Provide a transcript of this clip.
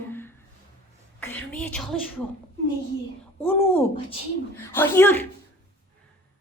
Görmeye çalışıyorum. Neyi? Onu. Açayım mı? Hayır.